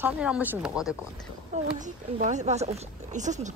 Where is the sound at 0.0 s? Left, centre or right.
Centre.